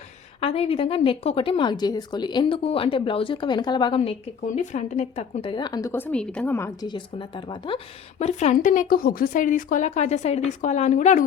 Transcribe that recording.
అదేవిధంగా నెక్ ఒకటి మార్క్ చేసేసుకోవాలి. ఎందుకు అంటే బ్లౌజ్ యొక్క వెనకాల భాగం నెక్ ఎక్కువ ఉండి ఫ్రంట్ నెక్ తక్కువ ఉంటుంది కదా, అందుకోసం ఈ విధంగా మార్క్ చేసేసుకున్న తర్వాత మరి front neck hooks side తీసుకోవాలా, కాజా సైడ్ తీసుకోవాలా అని కూడా.